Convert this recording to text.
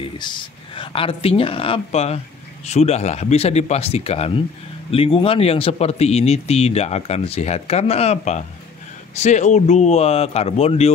Artinya apa? Sudahlah, bisa dipastikan lingkungan yang seperti ini tidak akan sehat. Karena apa? CO2, karbon.